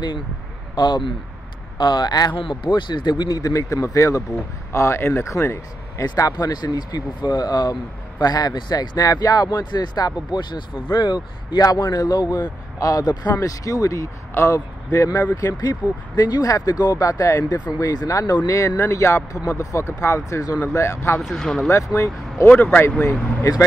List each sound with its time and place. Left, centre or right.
0.7 s speech: left
1.8 s a man's voice: left
6.3 s a man's voice: left
11.5 s a man's voice: left
13.4 s speech: left
15.5 s speech: left
18.2 s a man's voice: left
18.8 s speech: left
21.2 s speech: centre
21.9 s speech: left
22.5 s speech: left